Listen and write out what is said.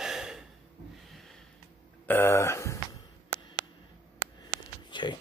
Okay.